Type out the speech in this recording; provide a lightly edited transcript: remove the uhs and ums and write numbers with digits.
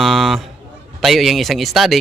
Tayo yung isang study.